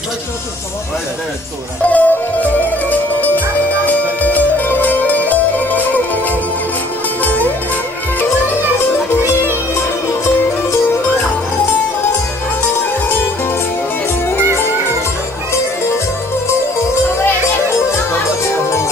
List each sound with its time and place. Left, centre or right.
1.9 s music: centre
9.1 s music: left